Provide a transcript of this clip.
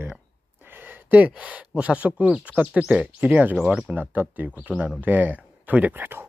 で、もう早速使ってて切れ味が悪くなったっていうことなので、研いでくれと。